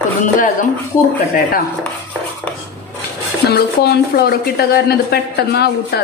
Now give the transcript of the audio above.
ഇതൊന്ന് വേഗം കുറുക്കട്ടെ കേട്ടോ. നമ്മൾ കോൺഫ്ലവർ ഒക്കെ ഇട്ട കാരണം ഇത് പെട്ടെന്ന് ആവൂട്ടാ.